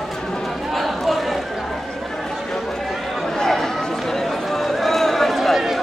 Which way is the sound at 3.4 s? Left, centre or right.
Centre.